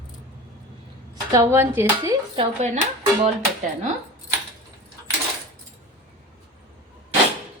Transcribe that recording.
Stove on చేసి stove పైన bowl పెట్టాను.